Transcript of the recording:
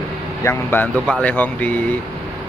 Yang membantu Pak Lehong di.